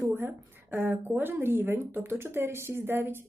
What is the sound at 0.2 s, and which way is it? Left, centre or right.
Speech, right.